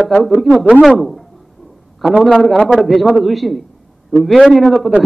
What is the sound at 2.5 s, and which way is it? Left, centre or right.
Speech, centre.